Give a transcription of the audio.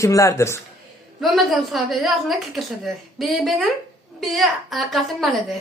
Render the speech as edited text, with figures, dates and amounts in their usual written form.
Kimlerdir? Roma'dan sahabeleri aslında iki kişidir. Biri benim, biri arkadaşım Mali'dir.